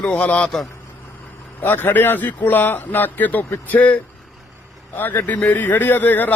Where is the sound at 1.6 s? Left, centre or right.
Left.